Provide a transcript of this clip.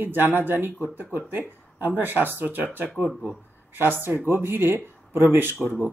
জানাজানি করতে করতে আমরা শাস্ত্র চর্চা করব, শাস্ত্রের গভীরে প্রবেশ করব।